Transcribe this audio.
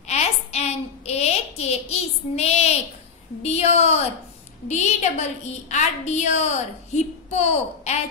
SNAKE, snake. Deer, DEER, deer. Hippo,